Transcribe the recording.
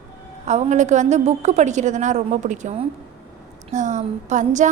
அவங்களுக்கு வந்து புக்கு படிக்கிறதுனா ரொம்ப பிடிக்கும்.